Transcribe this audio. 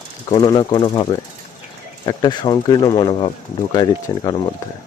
কোনো না কোনোভাবে একটা সংকীর্ণ মনোভাব ঢুকাই দিচ্ছেন কারোর মধ্যে।